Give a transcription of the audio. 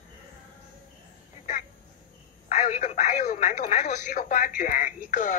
鸡蛋，还有馒头，馒头是一个花卷，一个。